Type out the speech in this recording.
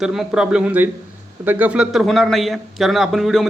तर मग प्रॉब्लेम होऊन जाईल. आता गफलत तर होणार नाही आहे, कारण आपण व्हिडिओमध्ये.